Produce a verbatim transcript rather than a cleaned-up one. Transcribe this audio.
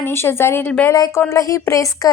आणि शेजारील bell आयकॉनलाही press करा.